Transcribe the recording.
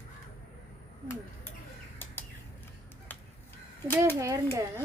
ഇത് ഹെയറിന്റെ ആണ്.